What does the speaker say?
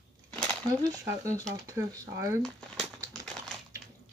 I just set this off to the side.